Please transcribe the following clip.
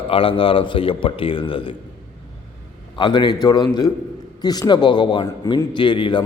அலங்காரம் செய்யப்பட்டிருந்தது. அதனைத் தொடர்ந்து கிருஷ்ண பகவான் மின் தேரில்.